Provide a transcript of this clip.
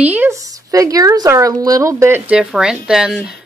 These figures are a little bit different than